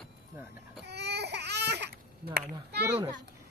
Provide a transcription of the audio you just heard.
نه نه نه نه برونش.